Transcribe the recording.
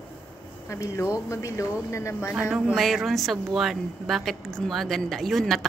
Mabilog, mabilog na naman. Anong mayroon sa buwan? Bakit gumaganda? Yun,